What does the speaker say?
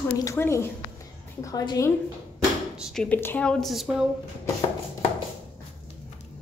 2020. Pink hygiene. Stupid cowards as well.